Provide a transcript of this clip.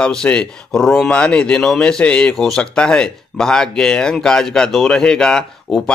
सबसे रोमानी दिनों में से एक हो सकता है। भाग्य अंक आज का 2 रहेगा। उपाय।